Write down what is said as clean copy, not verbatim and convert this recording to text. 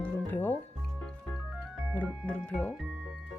물음표 물음표.